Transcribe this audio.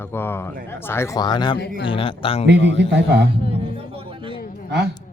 แล้วก็ซ้ายขวานะครับนี่นะตั้ง นี่ที่ซ้ายขวา ฮะ